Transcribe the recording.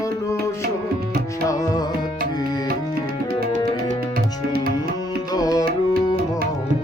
সাথী সুন্দর।